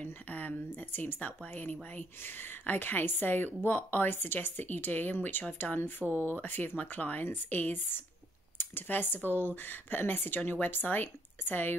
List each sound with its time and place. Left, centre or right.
0.0 s speech: left
6.0 s speech: right
6.4 s speech: left